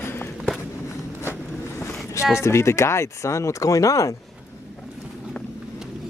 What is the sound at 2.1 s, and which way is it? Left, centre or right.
Speech, left.